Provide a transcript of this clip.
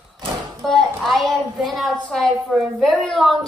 But I have been outside for a very long